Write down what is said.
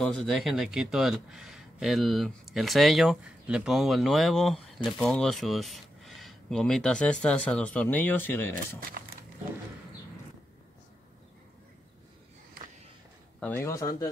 Entonces déjenle quito el sello, le pongo el nuevo, le pongo sus gomitas estas a los tornillos y regreso. Amigos, antes